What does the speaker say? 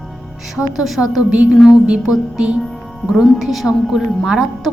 শত শত বিঘ্ন বিপত্তি, গ্রন্থি সংকুল মারাত্মক।